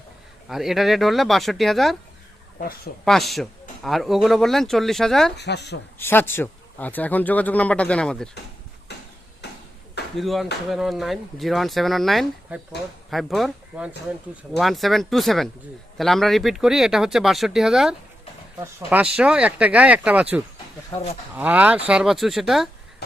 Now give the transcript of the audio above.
আর এটা রেট হলে 62,500। 500। আর ওগুলো বললেন 40,700। 700। আচ্ছা, এখন যোগাযোগ নাম্বারটা দেন আমাদের। 01719। 01719। 54। 54। 1727। 1727। জি। তাহলে আমরা রিপিট করি, এটা হচ্ছে 62,500। 500, একটা গায়ে একটা বাছুর। সার বাচ্চা। আর সার বাছুর সেটা।